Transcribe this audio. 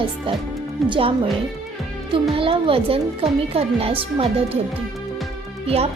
असतात, ज्यामुळे तुम्हाला वजन कमी करण्यास मदत होते. या.